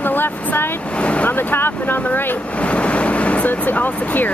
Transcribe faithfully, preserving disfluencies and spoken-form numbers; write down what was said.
On the left side, on the top, and on the right. So it's all secure.